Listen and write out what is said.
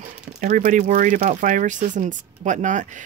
Everybody worried about viruses and whatnot.